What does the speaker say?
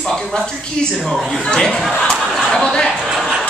Fucking left your keys at home, you dick. How about that?